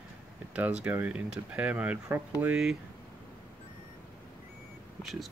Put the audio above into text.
It does go into pair mode properly, which is